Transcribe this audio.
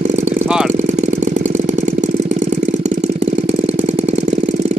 It's hard.